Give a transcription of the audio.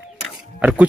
और कुछ।